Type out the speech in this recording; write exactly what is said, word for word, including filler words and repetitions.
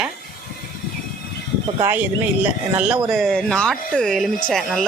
இப்போ காய் எதுவுமே இல்லை. நல்ல ஒரு நாட்டு எலுமிச்சை நல்ல.